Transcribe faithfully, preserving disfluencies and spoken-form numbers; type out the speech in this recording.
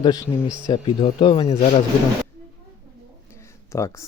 Посадочні місця підготовлені. Зараз будемо. Так,